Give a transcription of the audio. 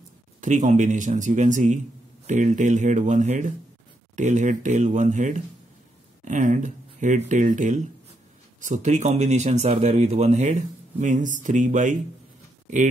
Three combinations. You can see tail, tail, head, one head, tail, head, tail, one head, and head, tail, tail. So three combinations are there with one head, means 3 by 8.